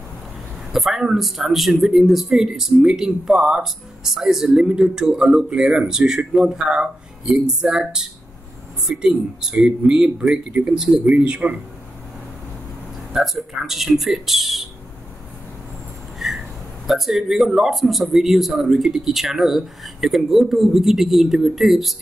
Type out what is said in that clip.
The final one is transition fit. In this fit, it's mating parts size limited to allow clearance. You should not have exact fitting, so it may break it. You can see the greenish one. That's your transition fit. That's it. We got lots and lots of videos on the Wikitechy channel. You can go to Wikitechy interview tips.